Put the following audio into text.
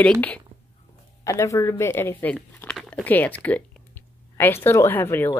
I never admit anything. Okay, that's good. I still don't have any.